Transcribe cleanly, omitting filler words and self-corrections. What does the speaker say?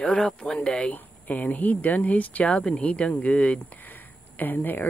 Showed up one day and he done his job and he done good. And they are